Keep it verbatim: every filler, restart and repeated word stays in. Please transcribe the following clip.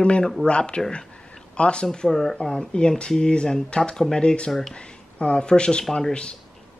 Raptor. Awesome for um, E M Ts and tactical medics or uh, first responders.